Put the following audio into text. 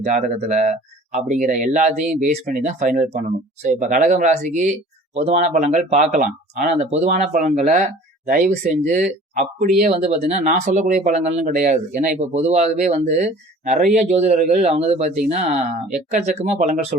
ஜாதகத்துல அப்படிங்கிற எல்லாத்தையும் பேஸ் பண்ணி தான் ஃபைனல் பண்ணணும். ஸோ இப்போ கடகம் ராசிக்கு பொதுவான பலன்கள் பார்க்கலாம். ஆனால் அந்த பொதுவான பலன்களை தயவு செஞ்சு அப்படியே வந்து பார்த்தீங்கன்னா நான் சொல்லக்கூடிய பலன்கள்னு கிடையாது. ஏன்னா இப்போ பொதுவாகவே வந்து நிறைய ஜோதிடர்கள் அவங்க வந்து பார்த்தீங்கன்னா எக்கச்சக்கமாக பலன்கள்.